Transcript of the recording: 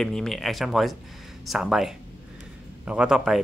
มนี้มี Action Point 3 ใบ แล้วก็ต่อไป